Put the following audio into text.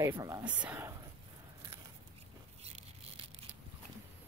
From us.